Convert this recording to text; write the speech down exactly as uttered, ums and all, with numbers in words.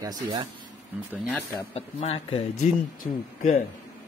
Kasih ya. Tentunya dapat magazin juga.